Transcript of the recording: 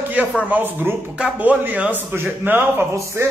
Que ia formar os grupos. Acabou a aliança do jeito. Não, para você.